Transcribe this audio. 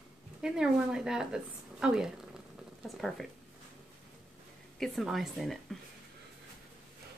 Isn't there one like that that's, oh yeah, that's perfect. Get some ice in it.